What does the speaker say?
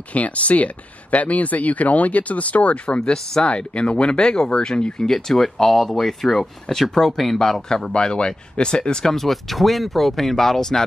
Can't see it. That means that you can only get to the storage from this side. In the Winnebago version, you can get to it all the way through. That's your propane bottle cover, by the way. This comes with twin propane bottles, not